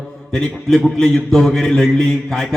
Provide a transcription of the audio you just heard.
त्यांनी कुठले कुठले युद्ध वगैरे लढली, काय काय.